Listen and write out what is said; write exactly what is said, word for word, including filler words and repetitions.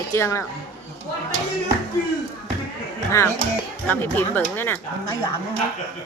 เจืองแล้ว อ้าว ทำพี่ผินเบิงเนี่ยน่ะ ไม่หยามนะ.